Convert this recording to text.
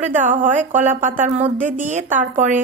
দেওয়া হয় কলা পাতার মধ্যে দিয়ে, তারপরে।